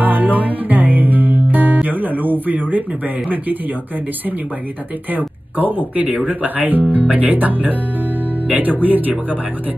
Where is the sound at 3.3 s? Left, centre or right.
Right.